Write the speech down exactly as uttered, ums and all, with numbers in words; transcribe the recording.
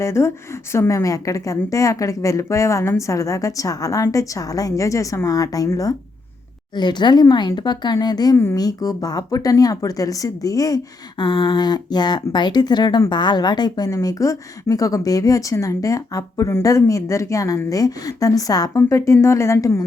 లేదు. సో మేము ఎక్కడికంటే అక్కడికి వెళ్ళిపోయే వాళ్ళం సరదాగా. చాలా అంటే చాలా ఎంజాయ్ చేసాము ఆ టైంలో. లిటరల్లీ మా ఇంటి పక్క అనేది మీకు బాబు పుట్టని అప్పుడు తెలిసిద్ది, బయటికి తిరగడం బాగా అలవాటైపోయింది మీకు, మీకు ఒక బేబీ వచ్చిందంటే అప్పుడు ఉంటుంది మీ ఇద్దరికి అని అంది. తను శాపం పెట్టిందో లేదంటే.